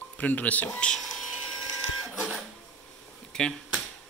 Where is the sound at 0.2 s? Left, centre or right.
Left.